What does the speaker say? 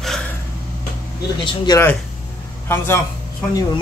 이렇게 청결하게 항상 손님을.